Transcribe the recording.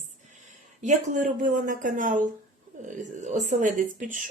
Я коли робила на канал оселедець під